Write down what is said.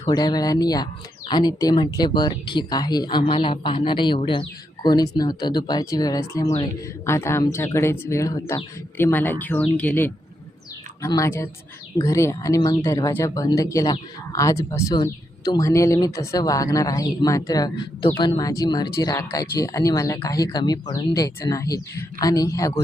थोड्या वेळाने या. आणि ते म्हटले, बरं ठीक आहे. आम्हाला पाहणारं एवढं कोणीच नव्हतं. दुपारची वेळ असल्यामुळे आता आमच्याकडेच वेळ होता. ते मला घेऊन गेले माझ्याच घरी आणि मग दरवाजा बंद केला. आजपासून तू म्हणेल मी तसं वागणार आहे. मात्र तू पण माझी मर्जी राखायची आणि मला काही कमी पडून द्यायचं नाही. आणि ह्या.